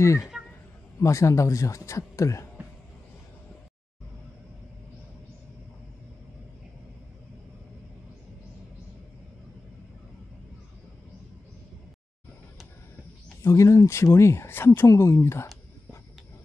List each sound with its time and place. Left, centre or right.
0.0 s speech: left
13.4 s speech: left
14.9 s a sound: left